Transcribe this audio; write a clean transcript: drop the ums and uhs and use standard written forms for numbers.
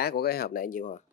Giá của cái hộp này nhiêu hả?